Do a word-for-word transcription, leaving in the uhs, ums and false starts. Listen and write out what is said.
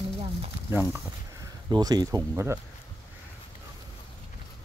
นี่ยัง ยังครับ ดูสีถุงก็ได้